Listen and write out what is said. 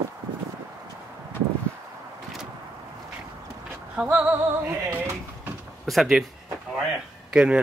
Hello. Hey. What's up, dude? How are you? Good, man.